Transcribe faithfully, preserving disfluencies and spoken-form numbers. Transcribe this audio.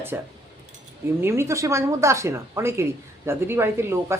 এমনি এমনি তো সে মাঝে মধ্যে আসে না, অনেকেরই যাদেরই বাড়িতে লোক।